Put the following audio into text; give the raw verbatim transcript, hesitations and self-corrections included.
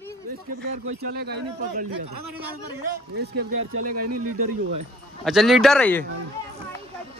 इसके बगैर कोई चलेगा ही नहीं, पकड़ लिया था। इसके बगैर चलेगा ही नहीं, लीडर ही हुआ है। अच्छा, लीडर है ये।